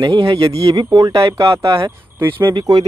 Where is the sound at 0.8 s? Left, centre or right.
Right.